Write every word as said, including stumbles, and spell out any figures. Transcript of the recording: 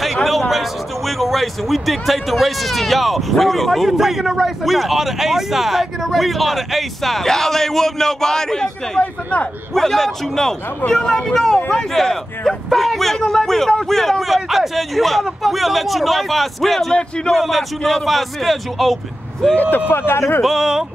Ain't no races to Wiggle Racing. We dictate the races to y'all. Wiggle, are you taking the race or not? We are the A side. We are the A side. Y'all ain't whoop nobody. Are you taking the race or not? We'll let you know. You let me know on race Yeah. day. You fags ain't gonna let me know shit on race day. I tell you what, we'll let you know if our schedule. We'll let you know. We'll let you know if our schedule open. Get the fuck out of here. Bum.